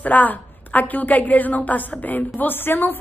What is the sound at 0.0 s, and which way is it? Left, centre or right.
A woman's voice, left.